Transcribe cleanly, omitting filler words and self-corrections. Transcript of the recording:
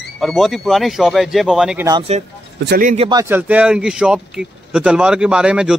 और बहुत ही पुरानी शॉप है जय भवानी के नाम से। तो चलिए इनके पास चलते हैं और इनकी शॉप की जो तलवार के बारे में जो।